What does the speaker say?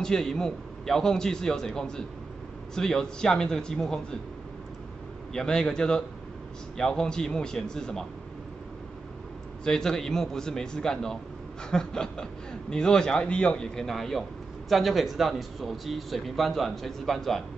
器的萤幕，遥控器是由谁控制？是不是由下面这个积木控制？有没有一个叫做遥控器萤幕显示什么？所以这个萤幕不是没事干的哦。你如果想要利用，也可以拿来用，这样就可以知道你手机水平翻转、垂直翻转。